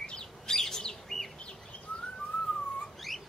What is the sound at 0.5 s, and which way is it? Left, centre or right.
Bird, centre.